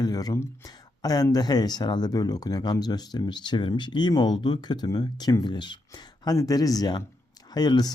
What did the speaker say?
Geliyorum. Ayende Hayes herhalde böyle okunuyor. Gamze Özdemir çevirmiş. İyi mi oldu, kötü mü kim bilir. Hani deriz ya, hayırlısı.